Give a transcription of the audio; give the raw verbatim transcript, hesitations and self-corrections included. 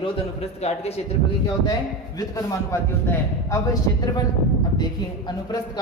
अनुप्रस्थ काट के क्षेत्रफल के क्या होता है, व्युत्क्रमानुपाती होता है। अब क्षेत्रफल, अब देखिए अनुप्रस्थ।